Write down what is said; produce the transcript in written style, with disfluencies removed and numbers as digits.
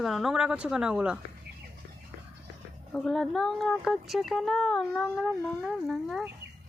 কেন নোংরা করছো কেন ওগুলো? ওগুলো নোংরা করছো কেন? নোংরা নোংরা নোংরা।